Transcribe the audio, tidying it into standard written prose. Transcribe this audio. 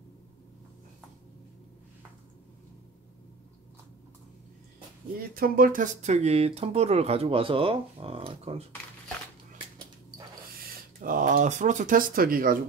이 tumble 테스트기 tumble을 가지고 와서 스로틀 테스트기 가지고.